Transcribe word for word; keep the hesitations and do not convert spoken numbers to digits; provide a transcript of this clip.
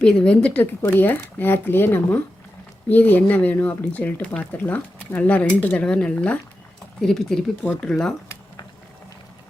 இப்போ இது வெந்துட்டு இருக்கக்கூடிய நேரத்துலையே நம்ம மீதி என்ன வேணும் அப்படின்னு சொல்லிட்டு பார்த்துடலாம். நல்லா ரெண்டு தடவை நல்லா திருப்பி திருப்பி போட்டுடலாம்.